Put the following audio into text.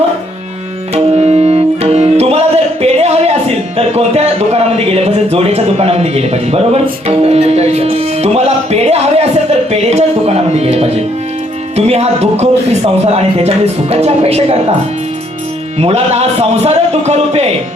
तुम्हाला जर पेढे हवे असेल तर कोणत्या दुकानामध्ये गेले पाहिजे? जोड्याच्या दुकानामध्ये गेले पाहिजे, बरोबर? तुम्हाला पेढे हवे असेल तर पेढेच्याच दुकानामध्ये गेले पाहिजे. तुम्ही हा दुःखरूपी संसार आणि त्याच्यामध्ये सुखाची अपेक्षा करता. मुळात हा संसारच दुःखरूपी आहे.